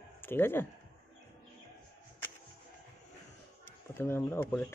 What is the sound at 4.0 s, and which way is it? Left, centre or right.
Speech, centre.